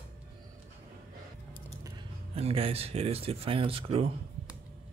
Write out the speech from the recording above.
And guys, here is the final screw.